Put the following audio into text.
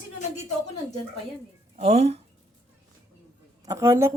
Sino nandito ako, nandyan pa yan eh. Oh. Akala ko.